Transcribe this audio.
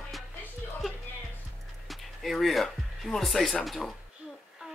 Hey, Rhea, you want to say something to him?